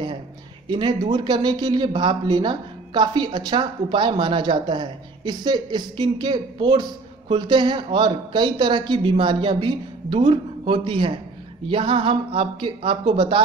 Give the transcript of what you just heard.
हैं। इन्हें दूर करने के लिए भाप लेना काफ़ी अच्छा उपाय माना जाता है। इससे स्किन के पोर्स खुलते हैं और कई तरह की बीमारियां भी दूर होती हैं। यहाँ हम आपको बता।